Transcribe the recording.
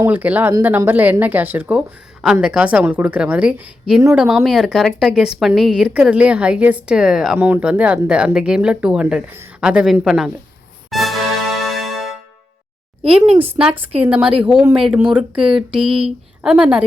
அவங்களுக்கு எல்லாம் அந்த நம்பரில் என்ன கேஷ் இருக்கோ அந்த காசு அவங்களுக்கு கொடுக்குற மாதிரி. என்னோடய மாமியார் கரெக்டாக கெஸ் பண்ணி இருக்கிறதுலே ஹையஸ்ட்டு அமௌண்ட் வந்து அந்த அந்த கேமில் 200 அதை வின் பண்ணாங்க. ஈவினிங் ஸ்நாக்ஸ்க்கு இந்த மாதிரி ஹோம்மேட் முறுக்கு, டீ, அது மாதிரி நிறைய.